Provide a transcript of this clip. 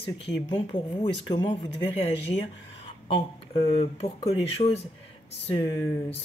Ce qui est bon pour vous et comment vous devez réagir pour que les choses se